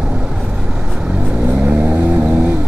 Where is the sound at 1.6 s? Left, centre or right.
Right.